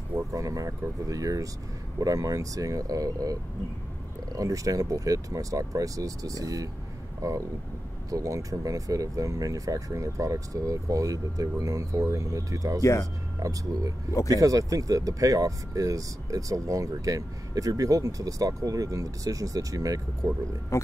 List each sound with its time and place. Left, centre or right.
0.3 s speech: right
4.4 s speech: right
20.7 s speech: left